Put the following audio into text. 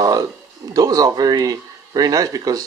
Those are very, very nice because